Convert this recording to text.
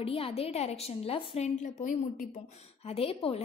அதே டைரெக்ஷனில் ஃப்ரண்ட்டில் போய் முட்டிப்போம். அதே போல்.